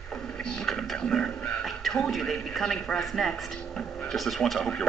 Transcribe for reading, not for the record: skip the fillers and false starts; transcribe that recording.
Look at them down there. I told you they'd be coming for us next. Just this once, I hope you're